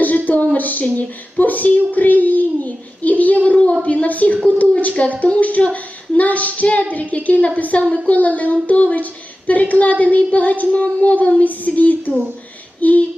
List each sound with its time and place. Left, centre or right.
0.5 s child singing: left
3.8 s a sound: left
5.4 s a woman's voice: left